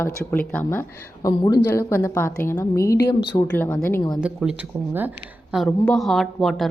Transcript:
வச்சு குளிக்காமல் முடிஞ்ச அளவுக்கு வந்து பார்த்தீங்கன்னா மீடியம் சூட்டில் வந்து நீங்கள் வந்து குளிச்சுக்கோங்க. ரொம்ப ஹாட் வாட்டர்.